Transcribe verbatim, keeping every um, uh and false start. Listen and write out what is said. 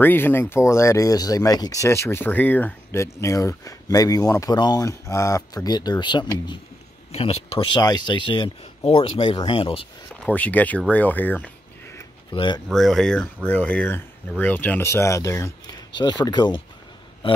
Reasoning for that is they make accessories for here that, you know, maybe you want to put on. I forget, there's something kind of precise they said, or it's made for handles. Of course, you got your rail here for that rail here, rail here, the rails down the side there. So that's pretty cool.